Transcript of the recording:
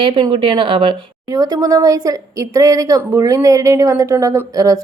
പെൺകുട്ടിയാണ് അവൾ. 23-ാം വയസ്സിൽ ഇത്രയധികം ബുള്ളി നേരിടേണ്ടി വന്നിട്ടുണ്ടെന്നും.